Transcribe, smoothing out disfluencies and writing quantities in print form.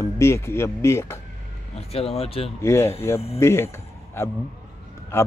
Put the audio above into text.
Bake, you bake. I can imagine. Yeah, you bake. A